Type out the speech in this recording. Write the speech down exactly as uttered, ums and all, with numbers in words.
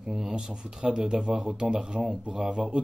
On, on s'en foutra de- d'avoir autant d'argent, on pourra avoir